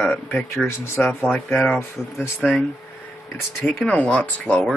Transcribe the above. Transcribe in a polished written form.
pictures and stuff like that off of this thing. It's taken a lot slower.